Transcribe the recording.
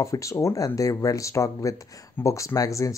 Of its own, and they're well stocked with books, magazines.